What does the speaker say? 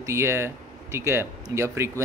है, ठीक है, या फ्रीक्वेंसी।